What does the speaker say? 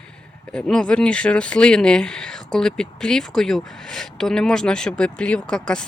Ну, верніше, рослини, коли під плівкою, то не можна, щоб плівка.